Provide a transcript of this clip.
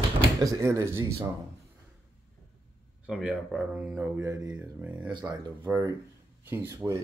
That's an LSG song. Some of y'all probably don't even know who that is, man. That's like Levert, Keith Sweat.